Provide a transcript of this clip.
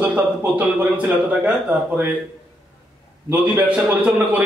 তাদের উত্তোলনের পরিমাণ ছিল এত টাকা। তারপরে নদী ব্যবসা পরিচালনা করে।